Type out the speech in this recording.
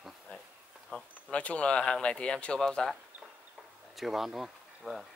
Đấy. Không. Nói chung là hàng này thì em chưa báo giá. Chưa bán đúng không? Vâng.